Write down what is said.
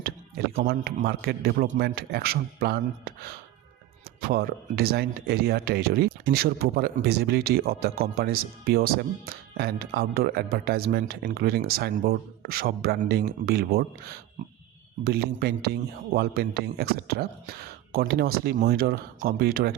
Recommend market development action plan for designed area territory. Ensure proper visibility of the company's POSM and outdoor advertisement, including signboard, shop branding, billboard, building painting, wall painting, etc. Continuously monitor competitor.